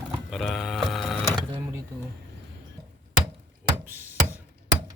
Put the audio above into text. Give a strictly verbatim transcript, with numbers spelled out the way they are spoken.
Para Try mo dito. Oops.